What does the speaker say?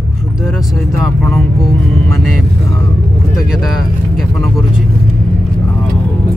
ହୃଦୟର ସହିତ ଆପଣଙ୍କୁ ମୁଁ ମାନେ କୃତଜ୍ଞତା ଜ୍ଞାପନ କରୁଛି। ଆଉ।